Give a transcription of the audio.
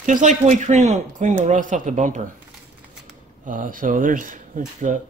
Just like when we clean the rust off the bumper. So there's the